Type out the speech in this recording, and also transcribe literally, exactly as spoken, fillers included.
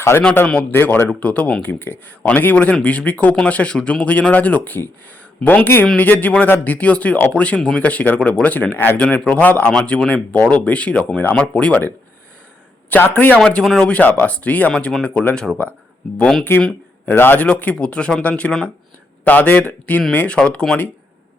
সাড়ে নটার মধ্যে ঘরে ঢুকতে হতো বঙ্কিমকে। অনেকেই বলেছেন বিষবৃক্ষ উপন্যাসের সূর্যমুখী যেন রাজলক্ষ্মী। বঙ্কিম নিজের জীবনে তার দ্বিতীয় স্ত্রীর অপরিসীম ভূমিকা স্বীকার করে বলেছিলেন, একজনের প্রভাব আমার জীবনে বড় বেশি রকমের, আমার পরিবারের। চাকরি আমার জীবনের অভিশাপ আর স্ত্রী আমার জীবনের কল্যাণ স্বরূপা। বঙ্কিম রাজলক্ষ্মী পুত্র সন্তান ছিল না। তাদের তিন মেয়ে, শরৎকুমারী।